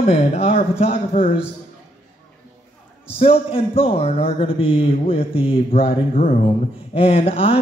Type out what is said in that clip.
Our photographers, Silk and Thorn, are going to be with the bride and groom, and I'm